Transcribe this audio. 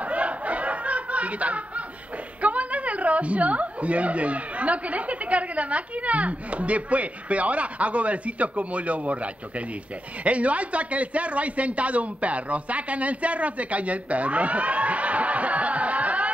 ¿Y qué tal? ¿Cómo andas del rollo? Bien, bien. ¿No querés que te cargue la máquina? Después, pero ahora hago versitos como los borrachos que dice. En lo alto aquel cerro hay sentado un perro. Sacan el cerro, se cae el perro.